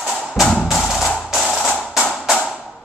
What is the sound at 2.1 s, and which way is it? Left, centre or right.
Music, centre.